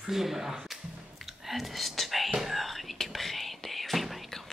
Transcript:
Het is 2 uur. Ik heb geen idee of je mij kan.